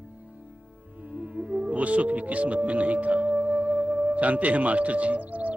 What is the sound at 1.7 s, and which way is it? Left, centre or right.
Speech, right.